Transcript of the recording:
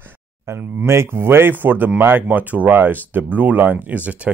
and make way for the magma to rise. The blue line is the